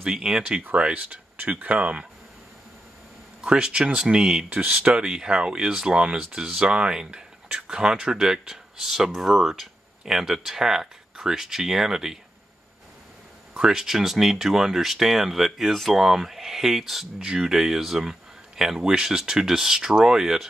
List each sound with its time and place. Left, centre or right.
0.0 s speech: centre
0.7 s speech: right
1.7 s speech: centre
3.3 s speech: centre
4.5 s speech: right; by 12.2 s centre
13.6 s speech: centre